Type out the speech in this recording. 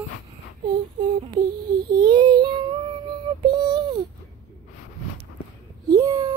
Be you don't wanna be. You.